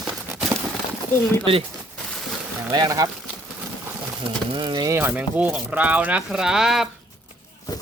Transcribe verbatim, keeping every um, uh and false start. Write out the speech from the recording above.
กุ้งนี่ดูดิ อย่างแรกนะครับ อื้อหือนี่หอยแมงภู่ของเรานะครับ